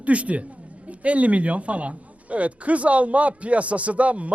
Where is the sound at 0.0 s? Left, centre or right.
Right.